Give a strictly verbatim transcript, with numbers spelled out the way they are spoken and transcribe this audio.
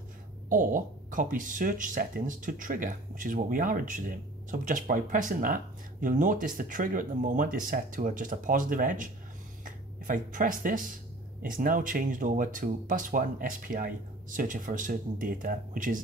Or copy search settings to trigger, which is what we are interested in. So just by pressing that, you'll notice the trigger at the moment is set to a, just a positive edge. If I press this, it's now changed over to bus one S P I, searching for a certain data, which is